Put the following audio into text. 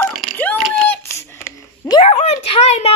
Do it! You're on timeout.